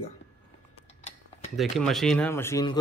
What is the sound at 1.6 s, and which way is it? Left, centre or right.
Speech, centre.